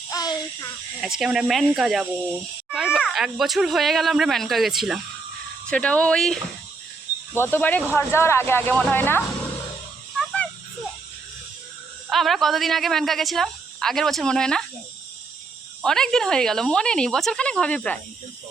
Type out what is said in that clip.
আজকে আমরা মেনকা যাব। প্রায় এক বছর হয়ে গেল আমরা মেনকা গেছিলাম, সেটাও ওই গতবারে ঘর যাওয়ার আগে আগে মনে হয় না। আমরা কতদিন আগে মেনকা গেছিলাম? আগের বছর মনে হয় না, অনেক দিন হয়ে গেল, মনে নেই, বছরখানেক হবে প্রায়।